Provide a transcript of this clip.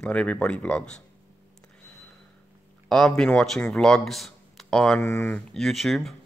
Not everybody vlogs. I've been watching vlogs on YouTube.